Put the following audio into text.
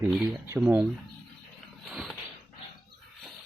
ถึงดีอะชั่วโมง